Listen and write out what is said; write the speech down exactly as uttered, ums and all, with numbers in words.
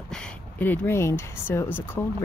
It had rained, so it was a cold